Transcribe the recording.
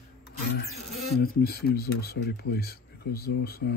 Let me see if those are replaced, because those are.